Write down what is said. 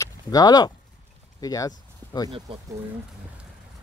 Galo! Vigyázz! Hogy? Ne pattoljon.